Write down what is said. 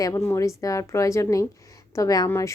তেমন মরিচ দেওয়ার প্রয়োজন নেই, তবে আমার।